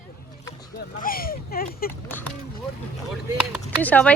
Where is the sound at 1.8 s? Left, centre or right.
Centre.